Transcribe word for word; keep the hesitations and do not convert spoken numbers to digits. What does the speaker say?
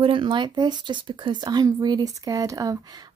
Wouldn't like this just because I'm really scared of